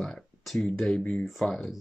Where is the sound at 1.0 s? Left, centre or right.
Left.